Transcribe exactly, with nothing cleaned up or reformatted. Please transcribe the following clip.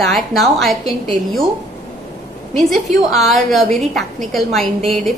That now I can tell you, means if you are uh, very technical minded, if